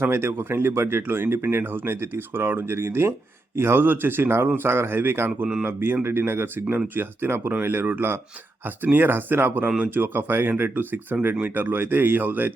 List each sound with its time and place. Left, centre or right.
0.0 s speech: right
2.7 s speech: right